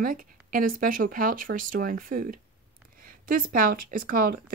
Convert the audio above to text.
And a special pouch for storing food. This pouch is called the